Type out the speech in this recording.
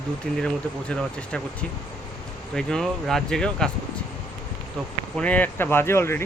2-3 দিনের মধ্যে পৌঁছে দেওয়ার চেষ্টা করছি। তো এই জন্য রাত জেগেও কাজ করছি। তো 12:45 বাজে অলরেডি।